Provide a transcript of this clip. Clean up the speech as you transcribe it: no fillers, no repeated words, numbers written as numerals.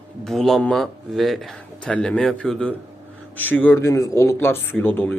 Buğulanma ve terleme yapıyordu. Şu gördüğünüz oluklar suyla doluyor.